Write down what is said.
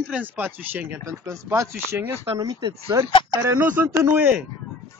Intre în spațiul Schengen, pentru că în spațiul Schengen sunt anumite țări care nu sunt în UE.